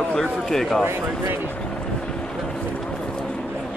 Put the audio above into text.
Cleared for takeoff.